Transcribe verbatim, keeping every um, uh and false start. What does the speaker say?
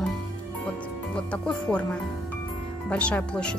Вот, вот такой формы. Большая площадь.